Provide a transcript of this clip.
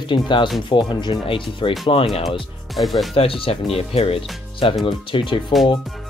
15,483 flying hours over a 37-year period, serving with 224,